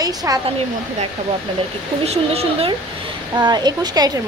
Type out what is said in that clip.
7 আনির মধ্যে দেখাবো আপনাদেরকে খুবই সুন্দর সুন্দর 21 ক্যারেটের।